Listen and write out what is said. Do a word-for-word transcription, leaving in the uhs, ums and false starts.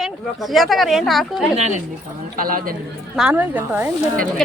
సుజాత గారు ఏంటి ఆకు? తిన్నానండి, పలావ్ తిన్నాను. నాన్ వెజ్ తింటారా ఏంటి మీరు?